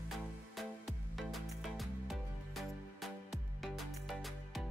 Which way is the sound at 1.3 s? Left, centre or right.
Centre.